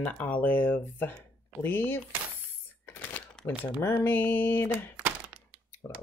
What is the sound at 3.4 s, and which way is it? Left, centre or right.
Crumpling, centre.